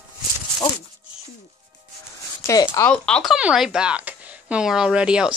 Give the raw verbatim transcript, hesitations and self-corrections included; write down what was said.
Oh, shoot. Okay, I'll, I'll come right back when we're already outside.